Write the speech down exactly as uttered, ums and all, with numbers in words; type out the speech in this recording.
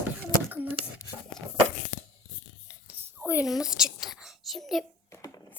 Bakalım. Oyunumuz çıktı. Şimdi.